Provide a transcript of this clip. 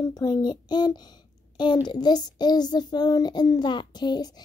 Putting it in, and this is the phone in that case.